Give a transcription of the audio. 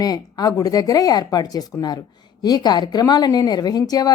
ఆ గుడి దగ్గర ఏర్పాటు చేసుకున్నారు. ఈ కార్యక్రమాలని నిర్వహించేవారు.